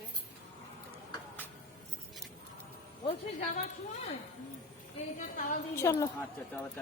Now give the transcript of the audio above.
বলছি যাবার সময় এইটা তালা দিয়ে। চলো। আচ্ছা।